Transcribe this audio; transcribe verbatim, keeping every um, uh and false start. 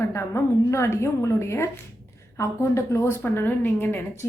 பண்ணாமல் முன்னாடியே உங்களுடைய அக்கௌண்ட்டை க்ளோஸ் பண்ணணும்னு நீங்கள் நினச்சி.